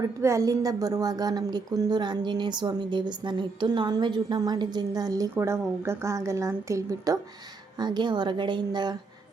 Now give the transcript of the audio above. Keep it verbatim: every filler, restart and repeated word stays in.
ಹೊರಟ್ವಿ. ಅಲ್ಲಿಂದ ಬರುವಾಗ ನಮಗೆ ಕುಂದೂರು ಆಂಜನೇಯ ಸ್ವಾಮಿ ದೇವಸ್ಥಾನ ಇತ್ತು. ನಾನ್ ವೆಜ್ ಊಟ ಮಾಡಿದ್ರಿಂದ ಅಲ್ಲಿ ಕೂಡ ಹೋಗೋಕ್ಕಾಗಲ್ಲ ಅಂತೇಳ್ಬಿಟ್ಟು ಹಾಗೆ ಹೊರಗಡೆಯಿಂದ.